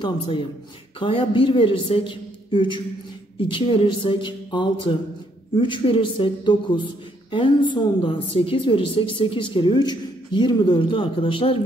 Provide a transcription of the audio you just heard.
Tam sayı. K'ya 1 verirsek 3, 2 verirsek 6, 3 verirsek 9, en sonda 8 verirsek 8 kere 3 24'ü arkadaşlar.